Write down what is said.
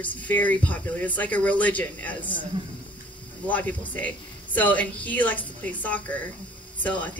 It's very popular. It's like a religion, as a lot of people say. So, and he likes to play soccer. So at